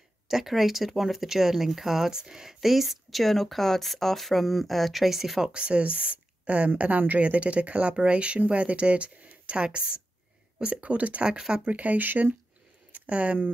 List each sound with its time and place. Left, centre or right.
0.3 s speech: centre
5.4 s speech: right
10.7 s speech: right
11.2 s speech: right
11.6 s speech: right
12.9 s a sound: right